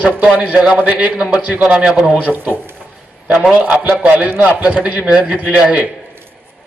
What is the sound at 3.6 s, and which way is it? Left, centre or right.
Speech, right.